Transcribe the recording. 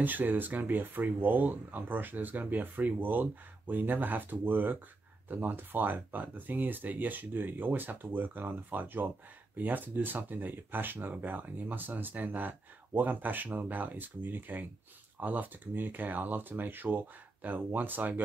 Eventually, there's going to be a free world. I'm pretty sure there's going to be a free world where you never have to work the 9 to 5. But the thing is that yes, you do. You always have to work a 9 to 5 job, but you have to do something that you're passionate about. And you must understand that what I'm passionate about is communicating. I love to communicate. I love to make sure that once I go